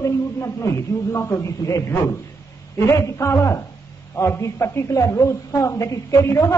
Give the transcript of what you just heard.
Then you would not know it. You would not know this red rose. The red color of this particular rose form that is carried over.